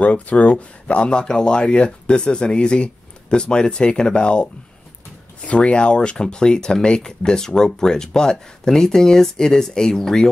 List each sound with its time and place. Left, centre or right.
0.0 s speech: left; by 10.2 s centre